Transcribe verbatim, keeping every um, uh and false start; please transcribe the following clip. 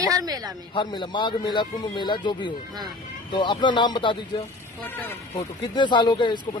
हर मेला में। हर मेला, माघ मेला, कुंभ मेला, जो भी हो। हाँ। तो अपना नाम बता दीजिए। फोटो। फोटो। कितने साल हो गए इसको?